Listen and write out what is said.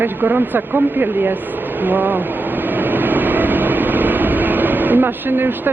Jakaś gorąca kąpiel jest. Wow. I maszyny już też.